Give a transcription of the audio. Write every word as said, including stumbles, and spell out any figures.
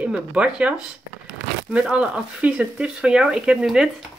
In mijn badjas. Met alle advies en tips van jou. Ik heb nu net